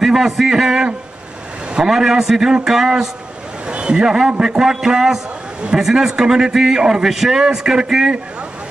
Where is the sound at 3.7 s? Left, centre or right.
Centre.